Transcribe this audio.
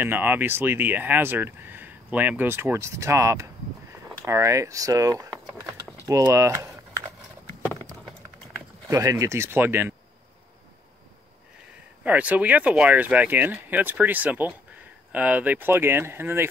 And obviously the hazard lamp goes towards the top. All right, so we'll go ahead and get these plugged in. All right, so we got the wires back in. It's pretty simple. They plug in and then they